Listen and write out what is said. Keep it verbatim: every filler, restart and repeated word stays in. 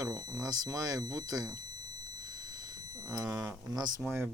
У нас має бути. А, у нас має.